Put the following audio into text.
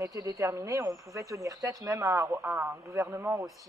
Était déterminé, on pouvait tenir tête même à un gouvernement aussi.